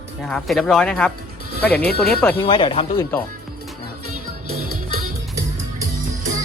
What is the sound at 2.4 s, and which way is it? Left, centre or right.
Speech, left.